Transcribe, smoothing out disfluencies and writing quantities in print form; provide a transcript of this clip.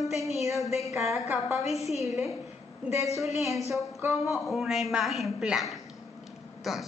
Contenido de cada capa visible de su lienzo como una imagen plana. Entonces,